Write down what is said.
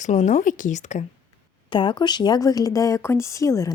Слонова кістка. Також як виглядає консілер.